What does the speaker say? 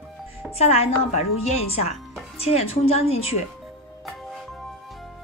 下来呢，把肉腌一下，切点葱姜进去。